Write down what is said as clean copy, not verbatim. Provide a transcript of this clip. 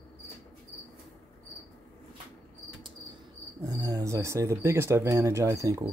And as I say, the biggest advantage I think will